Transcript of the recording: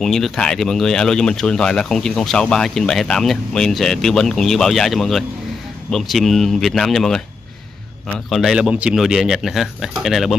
Cũng như nước thải thì mọi người alo cho mình số điện thoại là 0906 329 728 nha. Mình sẽ tư vấn cũng như báo giá cho mọi người. Bơm chìm Việt Nam nha mọi người. Đó, còn đây là bơm chìm nội địa Nhật này ha. Đây, cái này là bơm.